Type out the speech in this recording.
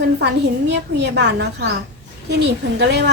พิ่นฝันเห็นเมียผู้ใหญ่บ้านเนาะค่ะ ที่นี่เพิ่นก็เลยว่า